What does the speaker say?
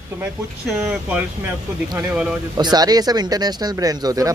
तो मैं कुछ कॉल्स में आपको दिखाने वाला हूँ। और सारे ये सब इंटरनेशनल ब्रांड्स होते हैं ना।